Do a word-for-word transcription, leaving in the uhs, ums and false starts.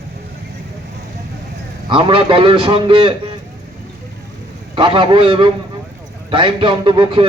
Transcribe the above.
আমরা দলের সঙ্গে কাটাবো এবং টাইমটা অন্তপক্ষে।